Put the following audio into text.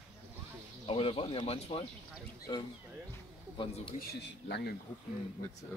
Aber da waren ja manchmal waren so richtig lange Gruppen mit